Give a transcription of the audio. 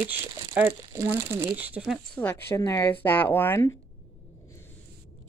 One from each different selection. There's that one.